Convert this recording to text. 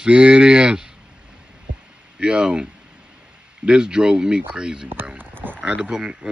Serious? Yo, this drove me crazy, bro. I had to put my